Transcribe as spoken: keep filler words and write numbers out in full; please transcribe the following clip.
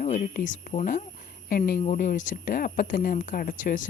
ഒരു ടീസ്പൂണ് എണ്ണയും കൂടി ഒഴിച്ചിട്ട് അപ്പം തന്നെ നമുക്ക് അടച്ചു വെച്ച്.